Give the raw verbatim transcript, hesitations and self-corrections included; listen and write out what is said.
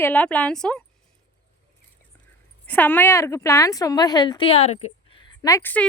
எல்லா பிளான்ஸும் செம்மையாக இருக்குது. பிளான்ஸ் ரொம்ப ஹெல்த்தியாக இருக்குது. நெக்ஸ்ட்.